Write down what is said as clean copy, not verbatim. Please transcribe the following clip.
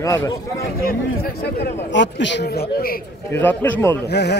Abi. 60 160. 160 mı oldu? He.